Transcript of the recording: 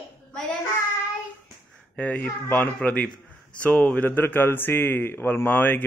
My name Bhanu Pradeep. So వీళ్ళిద్దరు కలిసి వాళ్ళ మావయ్య.